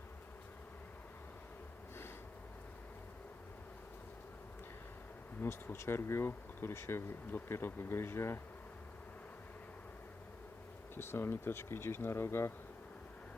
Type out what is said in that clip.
Mnóstwo czerwiu, który się dopiero wygryzie. Takie są niteczki gdzieś na rogach.